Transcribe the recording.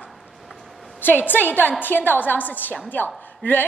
所以这一段天道章是强调人。